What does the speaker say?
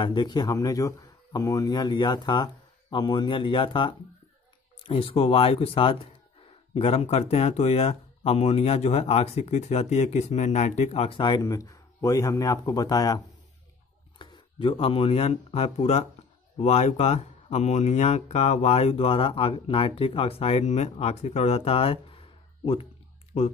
देखिए हमने जो अमोनिया लिया था, इसको वायु के साथ गर्म करते हैं तो यह अमोनिया जो है ऑक्सीकृत हो जाती है किसमें, नाइट्रिक ऑक्साइड में। वही हमने आपको बताया, जो अमोनिया है पूरा वायु का, अमोनिया का वायु द्वारा नाइट्रिक ऑक्साइड में ऑक्सीकरण हो जाता है।